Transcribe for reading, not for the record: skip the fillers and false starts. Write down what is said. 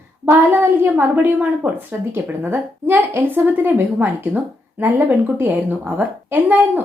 ബാല നൽകിയ മറുപടിയുമാണിപ്പോൾ ശ്രദ്ധിക്കപ്പെടുന്നത്. ഞാൻ എലിസബത്തിനെ ബഹുമാനിക്കുന്നു, നല്ല പെൺകുട്ടിയായിരുന്നു അവർ എന്നായിരുന്നു.